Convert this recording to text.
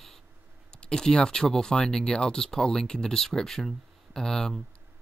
If you have trouble finding it, I'll just put a link in the description.